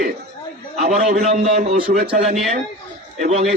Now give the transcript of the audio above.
আবারও অভিনন্দন ও শুভেচ্ছা জানিয়ে এবং এই।